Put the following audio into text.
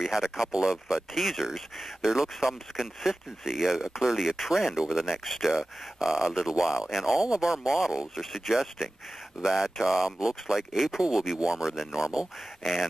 We had a couple of teasers. There looks some consistency, clearly a trend over the next a little while. And all of our models are suggesting that looks like April will be warmer than normal, and